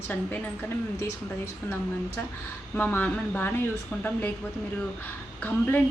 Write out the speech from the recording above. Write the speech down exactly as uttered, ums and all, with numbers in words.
చనిపోయినాకనే మేము తీసుకుంటా తీసుకుందాం కానీ సార్, మా మామని బాగానే చూసుకుంటాం, లేకపోతే మీరు కంప్లైంట్.